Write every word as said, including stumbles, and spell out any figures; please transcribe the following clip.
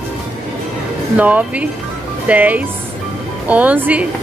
nove, dez, onze.